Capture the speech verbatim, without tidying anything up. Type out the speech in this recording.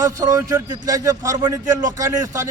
सर्वेश्वर तिथल्या जे परभणीतील लोकांनी स्थानिक.